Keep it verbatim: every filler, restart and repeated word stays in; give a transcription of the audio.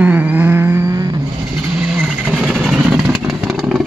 (no speech)